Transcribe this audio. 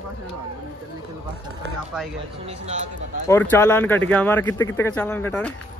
और चालान कट गया हमारा। कितने कितने का चालान कटा रहे?